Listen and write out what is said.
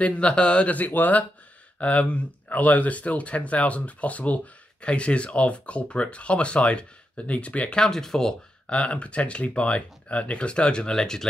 Thin the herd, as it were. Although there's still 10,000 possible cases of corporate homicide that need to be accounted for, and potentially by Nicola Sturgeon, allegedly.